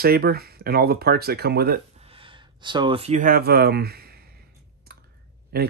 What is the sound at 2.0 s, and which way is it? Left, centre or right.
Speech, centre.